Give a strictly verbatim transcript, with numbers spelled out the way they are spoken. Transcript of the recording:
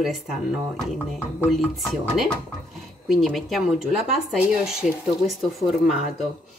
Stanno in ebollizione, quindi mettiamo giù la pasta. Io ho scelto questo formato.